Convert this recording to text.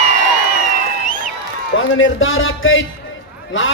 ಒಂದು ನಿರ್ಧಾರ ಆಕೈತ್.